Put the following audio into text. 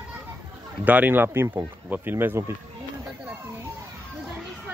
Darin la ping-pong. Vă filmez un pic.